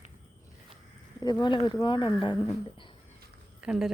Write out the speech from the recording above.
ഇതുപോലെ ഒരുപാടുണ്ടാകുന്നുണ്ട്. കണ്ട.